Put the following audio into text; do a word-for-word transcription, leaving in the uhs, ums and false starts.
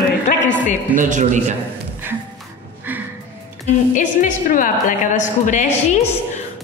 Clar que sí. No ets l'única. És més probable que descobreixis.